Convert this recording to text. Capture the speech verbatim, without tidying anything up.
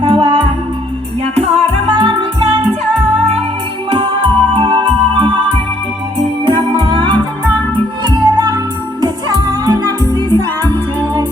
ตะวันอย่าทรมานด้วยการใช้ มอง กลับมาจะนักที่รักอย่าช้านักสิสามเชย